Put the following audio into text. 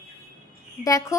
দেখো।